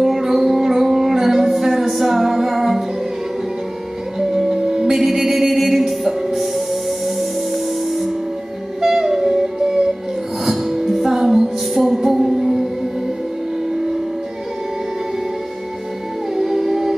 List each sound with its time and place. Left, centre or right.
0.0 s music: centre
4.3 s music: centre
16.3 s music: centre